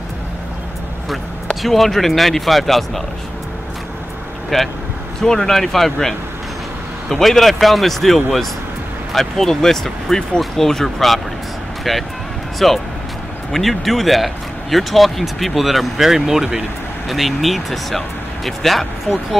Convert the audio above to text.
For $295,000. Okay, 295 grand. The way that I found this deal was I pulled a list of pre-foreclosure properties, okay? So when you do that, you're talking to people that are very motivated and they need to sell. If that foreclosure